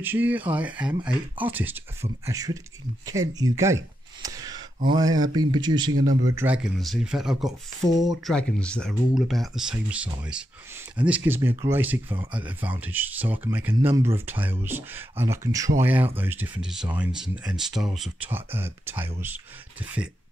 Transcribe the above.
I am an artist from Ashford in Kent, UK. I have been producing a number of dragons. In fact, I've got 4 dragons that are all about the same size. And this gives me a great advantage, so I can make a number of tails and I can try out those different designs and styles of tails to fit